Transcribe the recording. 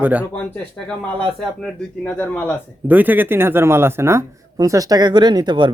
করে। 50 টাকা মাল আছে আপনার, 2-3 হাজার মাল আছে। 2 থেকে 3 হাজার মাল আছে না? 50 টাকা করে নিতে পারবে।